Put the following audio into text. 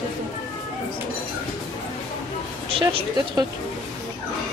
Cherche peut-être.